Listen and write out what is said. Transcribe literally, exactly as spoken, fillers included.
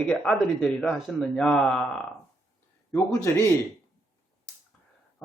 아들이 되리라 하셨느냐. 요 구절이.